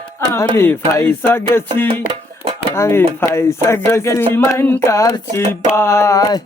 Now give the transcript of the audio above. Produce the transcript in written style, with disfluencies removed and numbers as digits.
আমি ফাইসা গেছি, আমি ফাইসা গেছি মাইনকার চিপায়।